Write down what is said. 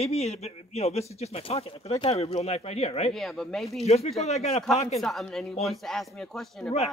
You know, this is just my pocket because I carry a real knife right here, right? Yeah, but maybe just because I got a pocket something and he wants to ask me a question about